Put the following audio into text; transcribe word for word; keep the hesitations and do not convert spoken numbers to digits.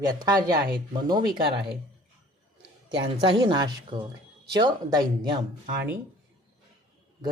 व्यथा ज्या आहेत, मनोविकार आहेत, त्यांचाही नाश कर. च दैन्यम आणि.